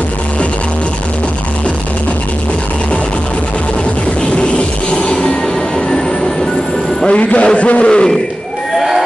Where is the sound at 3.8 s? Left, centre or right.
Left.